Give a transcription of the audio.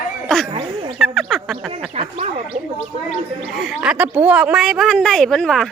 เอาตะปูออกใหม่บ่ทันได้เพิ่นว่า